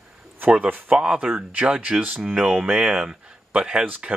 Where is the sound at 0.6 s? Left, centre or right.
Right.